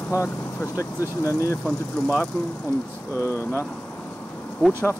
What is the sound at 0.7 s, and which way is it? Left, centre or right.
Speech, left.